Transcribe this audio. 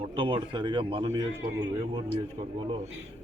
మొట్టమొదటిసారిగా మన నియోజకవర్గం వేమూరు నియోజకవర్గంలో.